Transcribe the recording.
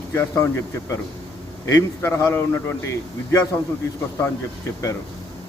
చేస్తామని చెప్పి చెప్పారు. ఎయిమ్స్ తరహాలో ఉన్నటువంటి విద్యా సంస్థలు తీసుకొస్తామని చెప్పి చెప్పారు.